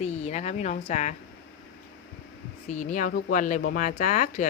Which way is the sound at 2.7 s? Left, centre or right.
Left.